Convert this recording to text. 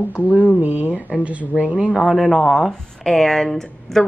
Gloomy and just raining on and off. And the